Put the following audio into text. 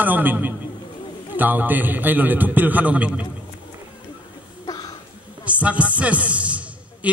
Omin taute ai lo le thupil khat omin. Success.